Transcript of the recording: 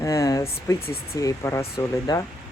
спиці з цієї парасолі. Да?